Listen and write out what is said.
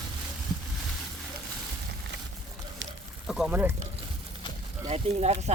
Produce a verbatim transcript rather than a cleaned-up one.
เอากล่องมาด้วย อย่าให้ติ้งนะภาษา